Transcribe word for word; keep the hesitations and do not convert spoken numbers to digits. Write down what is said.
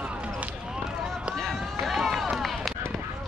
Now.